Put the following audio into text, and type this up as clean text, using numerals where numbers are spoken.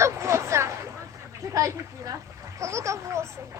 Włosa? Czekajcie chwilę. Kogo to włosy?